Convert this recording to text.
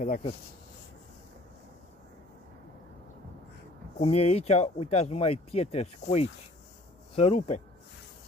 Dacă cum e aici, uitați numai pietre, scoici, se rupe.